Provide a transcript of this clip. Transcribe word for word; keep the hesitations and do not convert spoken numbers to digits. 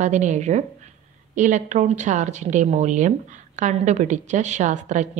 പതിനേഴ്. ഇലക്ട്രോൺ ചാർജിന്റെ മൂല്യം കണ്ടുപിടിച്ച ശാസ്ത്രജ്ഞൻ?